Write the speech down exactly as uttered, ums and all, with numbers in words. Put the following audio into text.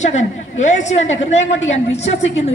രക്ഷകൻ യേശു എന്റെ ഹൃദയം കൊണ്ട് ഞാൻ വിശ്വസിക്കുന്നു.